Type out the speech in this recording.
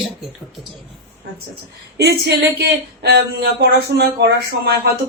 Create করতে চাই না। আচ্ছা আচ্ছা, এই যে ছেলেকে পড়াশোনা করার সময় হয়তো।